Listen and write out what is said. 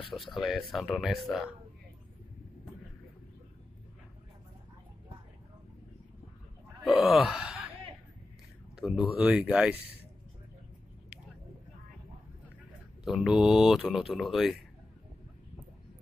Versus Alessandro Nesta. Oh, tunduh euy guys. Tunduh, tunduh, tunduh euy.